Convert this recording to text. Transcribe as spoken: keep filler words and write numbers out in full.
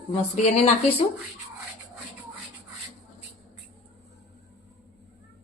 મસરી એને નાખીશું.